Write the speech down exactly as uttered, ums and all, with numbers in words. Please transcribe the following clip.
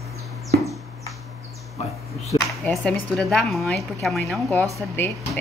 Vai, você... Essa é a mistura da mãe, porque a mãe não gosta de